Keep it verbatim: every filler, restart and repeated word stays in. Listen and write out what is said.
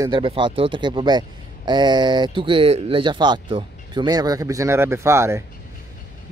Andrebbe fatto, oltre che vabbè, eh, tu che l'hai già fatto, più o meno cosa che bisognerebbe fare?